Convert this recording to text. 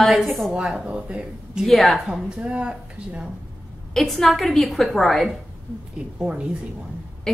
It might take a while though if they do come to that, because you know. It's not going to be a quick ride. Or an easy one.